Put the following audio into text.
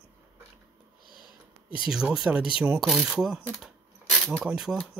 Et si je veux refaire l'addition encore une fois, hop, et encore une fois,